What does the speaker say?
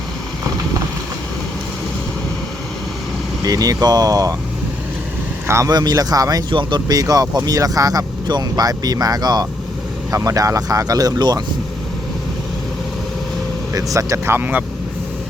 ปีนี้ก็ ถามว่ามีราคาไหมช่วงต้นปีก็พอมีราคาครับ ช่วงปลายปีมาก็ ธรรมดาราคาก็เริ่มร่วง เป็นสัจธรรมครับ